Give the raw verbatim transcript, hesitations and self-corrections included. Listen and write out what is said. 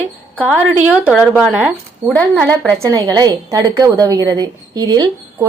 Cardio தொடர்பான உடல்நல பிரச்சனைகளை தடுக்க உதவுகிறது. இதில்.